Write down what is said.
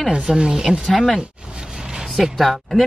In the entertainment sector. And then